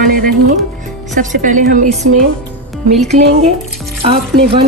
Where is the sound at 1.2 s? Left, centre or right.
Right.